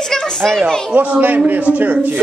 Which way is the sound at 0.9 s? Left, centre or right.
Right.